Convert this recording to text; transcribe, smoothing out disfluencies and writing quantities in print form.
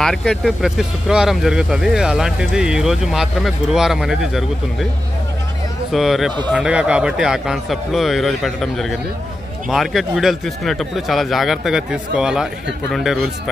Market ప్రతి శుక్రవారం జరుగుతుంది, అలాంటిది ఈరోజు మాత్రమే గురువారం అనేది జరుగుతుంది. సో రేపు పండగ కాబట్టి ఆ కాన్సెప్ట్లో ఈరోజు పెట్టడం జరిగింది. మార్కెట్ వీడియోలు తీసుకునేటప్పుడు చాలా జాగ్రత్తగా తీసుకోవాలా ఇప్పుడుండే రూల్స్.